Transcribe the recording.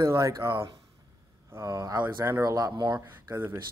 Like Alexander a lot more because of his